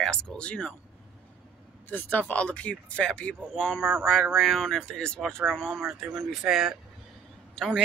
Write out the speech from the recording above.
Rascals, you know. The stuff all the fat people at Walmart ride around. If they just walked around Walmart, they wouldn't be fat. Don't